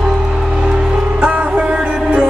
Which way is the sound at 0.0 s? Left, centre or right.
Centre.